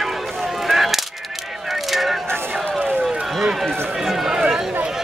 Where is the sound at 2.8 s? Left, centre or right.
Right.